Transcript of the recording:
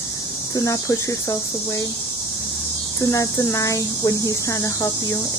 Do not put yourselves away. Do not deny when he's trying to help you.